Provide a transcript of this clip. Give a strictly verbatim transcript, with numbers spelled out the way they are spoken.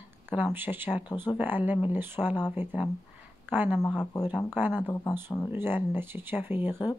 Qram şəkər tozu və əlli milli su əlavə edirəm. Qaynamağa qoyuram. Qaynadıqdan sonra üzərindəki kəfi yığıb.